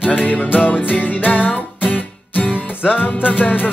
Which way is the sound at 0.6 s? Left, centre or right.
Left.